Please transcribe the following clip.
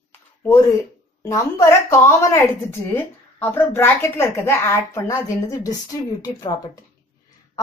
ஒரு நம்பரை காமனாக எடுத்துட்டு அப்புறம் ப்ராக்கெட்ல இருக்கிறத ஆட் பண்ணால் அது என்னது? Distributive property.